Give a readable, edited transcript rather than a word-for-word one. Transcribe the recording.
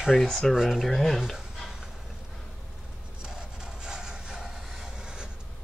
Trace around your hand.